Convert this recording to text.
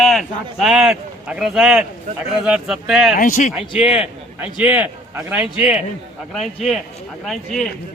60, 11 60, 11 60, 70. 80. 80, 80, 11 80, 11 80, 11 80.